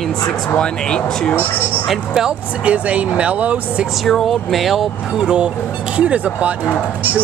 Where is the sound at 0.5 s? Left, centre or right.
Centre.